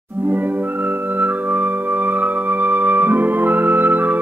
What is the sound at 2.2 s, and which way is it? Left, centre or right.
Music, right.